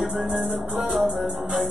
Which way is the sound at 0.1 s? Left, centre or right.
Centre.